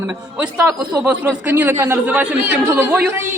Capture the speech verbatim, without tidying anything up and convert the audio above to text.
Ось так особа Островська Ніла, яка називається міським головою.